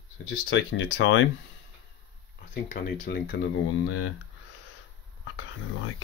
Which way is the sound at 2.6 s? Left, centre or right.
Left.